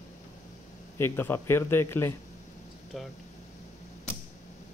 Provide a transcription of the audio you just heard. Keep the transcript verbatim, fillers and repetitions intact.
एक दफ़ा फिर देख लें। स्टार्ट।